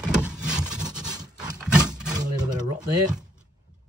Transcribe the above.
A little bit of rot there.